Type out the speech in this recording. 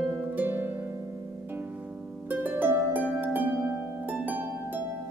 (no speech)